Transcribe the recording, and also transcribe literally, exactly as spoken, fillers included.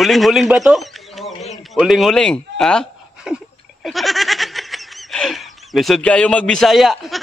Huling-huling ba to? Huling-huling, ha? Lisod kayo magbisaya.